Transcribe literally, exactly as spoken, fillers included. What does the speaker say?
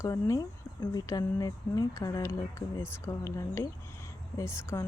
కొన్ని వీటన్నిటిని కడాయిలోకి వేసుకోవాలండి. వేసుకొని.